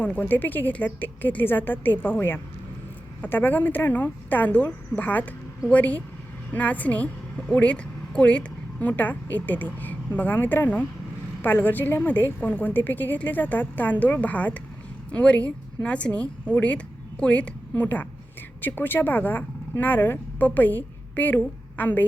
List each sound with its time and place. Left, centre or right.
0.0 s a woman's voice: left